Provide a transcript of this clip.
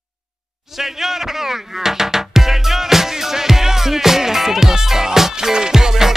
Señoras, señoras y señores. DJ Recidivist.